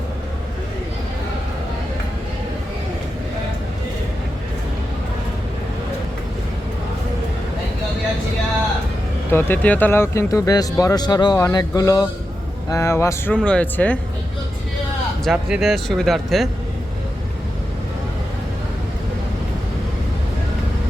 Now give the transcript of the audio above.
তো তৃতীয় তলাও কিন্তু বেশ বড় সড়ো অনেকগুলো ওয়াশরুম রয়েছে যাত্রীদের সুবিধার্থে।